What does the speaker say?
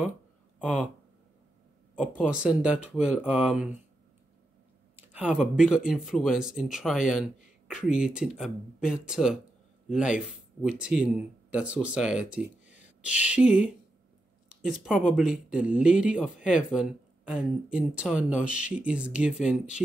Or a person that will have a bigger influence in trying creating a better life within that society. She is probably the Lady of Heaven, and in turn now she